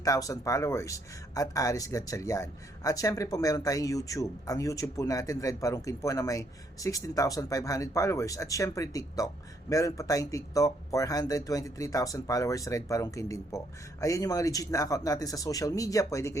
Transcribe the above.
Followers at Aris Gatchalian. At syempre po meron tayong YouTube. Ang YouTube po natin, Red Parunquin po, na may 16,500 followers. At syempre TikTok. Meron pa tayong TikTok, 423,000 followers, Red Parunquin din po. Ayan yung mga legit na account natin sa social media. Pwede kayo